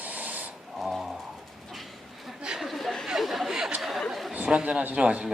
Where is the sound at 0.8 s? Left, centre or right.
Centre.